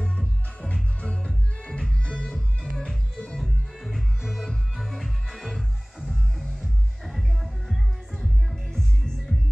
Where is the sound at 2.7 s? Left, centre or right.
Centre.